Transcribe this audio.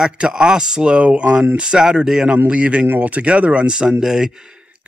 To Oslo on Saturday, and I'm leaving altogether on Sunday.